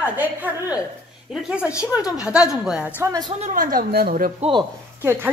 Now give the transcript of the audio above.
내 팔을 이렇게 해서 힘을 좀 받아준 거야. 처음에 손으로만 잡으면 어렵고 이렇게.